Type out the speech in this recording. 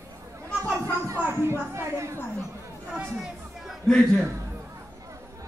Them a come from far, people. I fly them fly. DJ.